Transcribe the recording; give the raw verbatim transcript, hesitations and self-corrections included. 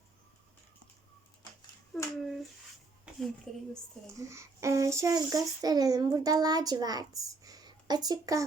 Hmm. Renkleri gösterelim. Ee, şöyle gösterelim. Burada lacivert, açık.